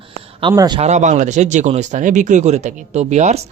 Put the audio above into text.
আমরা সারা বাংলাদেশের যে কোনো স্থানে বিক্রয় করে থাকি। তো ভিউয়ার্স,